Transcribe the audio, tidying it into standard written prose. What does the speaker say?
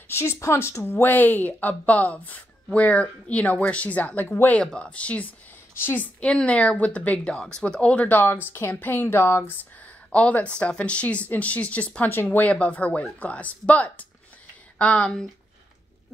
She's punched way above where, you know, where she's at, like way above. She's in there with the big dogs, with older dogs, campaign dogs, all that stuff. And she's just punching way above her weight class. But